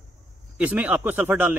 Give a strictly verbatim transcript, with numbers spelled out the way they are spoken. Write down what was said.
इसमें आपको सल्फर डालने।